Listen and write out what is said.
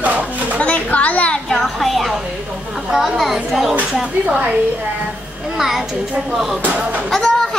我哋改良咗佢啊！我改良咗要着。呢度係因為我最中意，我都係。